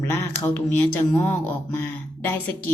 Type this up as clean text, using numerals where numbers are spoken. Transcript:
รากเขาตรงนี้จะงอกออกมาได้สักกี่